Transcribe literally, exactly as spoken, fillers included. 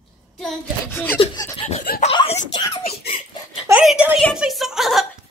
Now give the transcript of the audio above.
Dun, dun, dun. Oh, it's scary! I didn't know you actually saw.